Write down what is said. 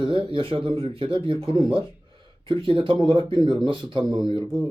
Yaşadığımız ülkede bir kurum var. Türkiye'de tam olarak bilmiyorum nasıl tanımlanıyor bu.